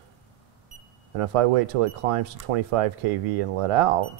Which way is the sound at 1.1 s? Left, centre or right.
Right.